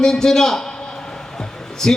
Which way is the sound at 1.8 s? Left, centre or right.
Centre.